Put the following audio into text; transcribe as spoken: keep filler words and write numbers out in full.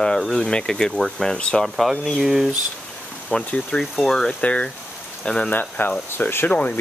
Uh, really make a good workbench. So I'm probably gonna use one, two, three, four right there, and then that pallet. So it should only be